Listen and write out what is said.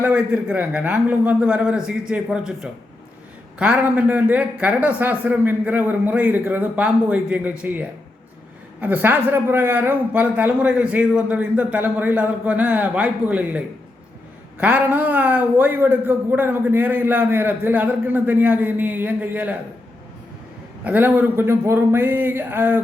வைத்திருக்கிறாங்க. நாங்களும் வந்து வர வர சிகிச்சையை குறைச்சிட்டோம். காரணம் என்னவென்றால், கரட சாஸ்திரம் என்கிற ஒரு முறை இருக்கிறது பாம்பு வைத்தியங்கள் செய்ய. அந்த சாஸ்திர பிரகாரம் பல தலைமுறைகள் செய்து வந்த இந்த தலைமுறையில் அதற்கான வாய்ப்புகள் இல்லை. காரணம், ஓய்வெடுக்க கூட நமக்கு நேரம் இல்லாத நேரத்தில் அதற்குன்னு தனியாக இனி இயங்க இயலாது. அதெல்லாம் ஒரு கொஞ்சம் பொறுமை.